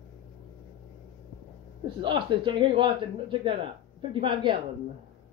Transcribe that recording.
This is Austin's tank. Here you go, Austin. Check that out. 55 gallon.